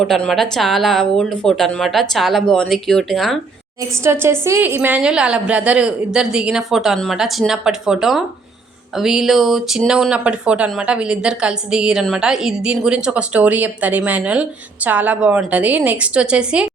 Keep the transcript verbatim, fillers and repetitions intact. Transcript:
Photo అనమాట. చాలా old photo అనమాట. చాలా బాగుంది క్యూట్ గా. నెక్స్ట్ వచ్చేసి ఇమాన్యుల్ వాళ్ళ బ్రదర్ ఇద్దరు దిగిన ఫోటో అనమాట. చిన్నప్పటి ఫోటో. వీళ్ళు చిన్న ఉన్నప్పటి ఫోటో అనమాట. వీళ్ళిద్దరు కలిసి దిగిరనమాట. ఇది దీని గురించి ఒక స్టోరీ చెప్తారు ఇమాన్యుల్, చాలా బాగుంటది. నెక్స్ట్ వచ్చేసి.